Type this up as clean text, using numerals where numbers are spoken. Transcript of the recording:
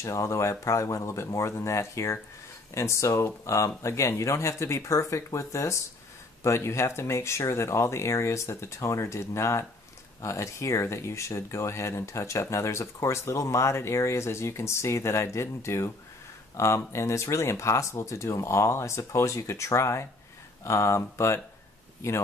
Although I probably went a little bit more than that here. And so, again, you don't have to be perfect with this, but you have to make sure that all the areas that the toner did not adhere, that you should go ahead and touch up. Now there's of course little modded areas, as you can see, that I didn't do, and it's really impossible to do them all. I suppose you could try, but you know,